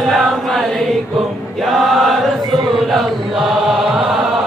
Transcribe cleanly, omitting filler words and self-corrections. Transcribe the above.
അലൈക്കും യാ റസൂലല്ലാഹ്.